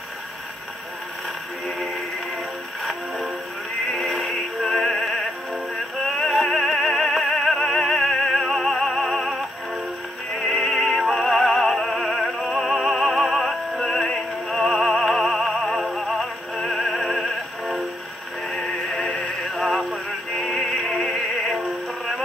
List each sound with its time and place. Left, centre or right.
2.8 s music: centre
10.4 s music: centre
16.6 s opera: centre
17.1 s music: centre
18.6 s music: left
19.5 s music: centre